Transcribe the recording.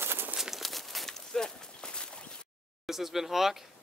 This has been Hawk.